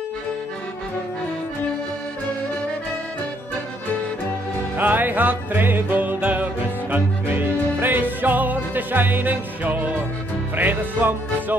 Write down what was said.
I have travelled o'er this country, frae shore to shining shore, frae the swamps o'